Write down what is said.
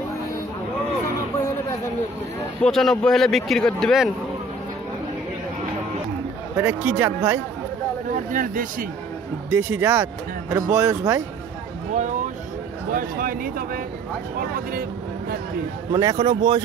95 হলে বিক্রি করে দিবেন। এটা কি জাত ভাই? অরিজিনাল দেশি। দেশি জাত। এর বয়স ভাই? বয়স হয়নি, তবে অল্প দিনে। মানে এখনো বয়স।